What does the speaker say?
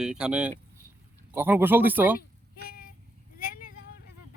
এখানে কখন গোসল দিছো?